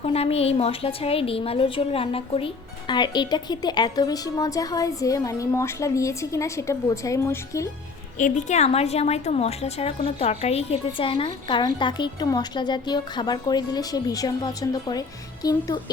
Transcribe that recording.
এখন আমি এই মশলা ছাড়াই ডিম আলুর ঝোল রান্না করি, আর এটা খেতে এত বেশি মজা হয় যে মানে মশলা দিয়েছি কিনা সেটা বোঝাই মুশকিল। এদিকে আমার জামাই তো মশলা ছাড়া কোনো তরকারিই খেতে চায় না, কারণ তাকে একটু মশলা জাতীয় খাবার করে দিলে সে ভীষণ পছন্দ করে। কিন্তু।